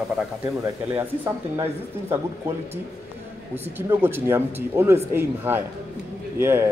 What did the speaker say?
Unapata kateno unaekelea. See something nice, these things are good quality. Usikimbie huko chini ya mti, always aim higher. Yeah.